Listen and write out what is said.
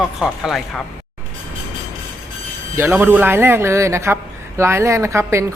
ขอบเท่าไหร่ครับ เดี๋ยวเรามาดูลายแรกเลยนะครับ ลายแรกนะครับเป็น